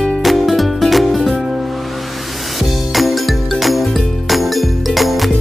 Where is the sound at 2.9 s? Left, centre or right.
Centre.